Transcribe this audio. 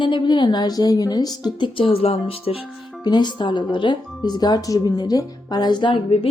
Yenilenebilir enerjiye yöneliş gittikçe hızlanmıştır. Güneş tarlaları, rüzgar türbinleri, barajlar gibi.